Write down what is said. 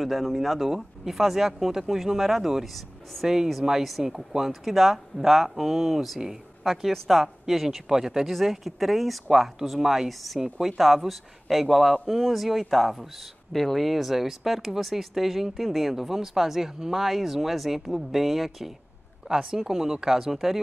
Denominador e fazer a conta com os numeradores. 6 mais 5, quanto que dá? Dá 11. Aqui está. E a gente pode até dizer que 3 quartos mais 5 oitavos é igual a 11 oitavos. Beleza, eu espero que você esteja entendendo. Vamos fazer mais um exemplo bem aqui. Assim como no caso anterior,